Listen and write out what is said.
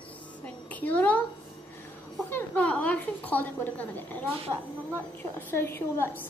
St Kilda. No, I actually Collingwood are going to get better, but I'm not so sure about.